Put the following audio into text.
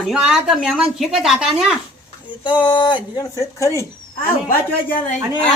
આ તો મહેમાન છે કે દાતા ને? એ તો જીવન સેત ખરી. આ ઊભા ચોય જ્યાં નહીં. અને.